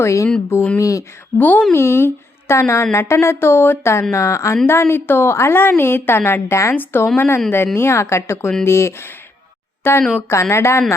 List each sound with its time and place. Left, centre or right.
0.0 s speech: left
1.4 s a woman's voice: left
1.7 s speech: left
4.1 s speech: left
4.6 s a woman's voice: left
6.7 s a woman's voice: left